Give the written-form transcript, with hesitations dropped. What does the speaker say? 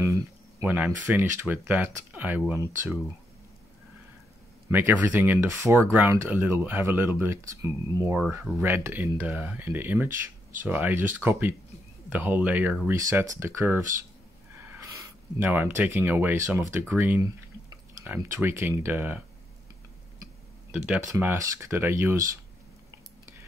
When I'm finished with that, I want to make everything in the foreground have a little bit more red in the image. So I just copied the whole layer, reset the curves. Now I'm taking away some of the green. I'm tweaking the depth mask that I use.